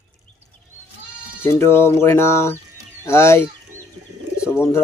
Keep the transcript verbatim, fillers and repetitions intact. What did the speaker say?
চিন্টু, অমন করি না। এই সো বন্ধুরা।